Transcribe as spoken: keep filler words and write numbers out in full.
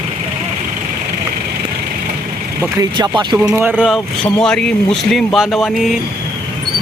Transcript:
बकरीच्या पार्श्वभूमीवर अ, सोमवारी मुस्लिम बांधवांनी.